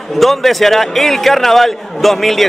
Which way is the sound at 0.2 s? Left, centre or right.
Centre.